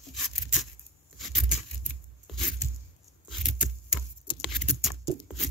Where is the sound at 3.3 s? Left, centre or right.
Centre.